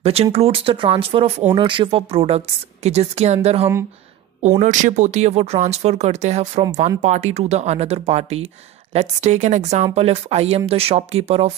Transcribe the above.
Which includes the transfer of ownership of products, कि जिसके अंदर हम ओनरशिप होती है वो ट्रांसफ़र करते हैं from one party to the another party. Let's take an example. If I am the shopkeeper of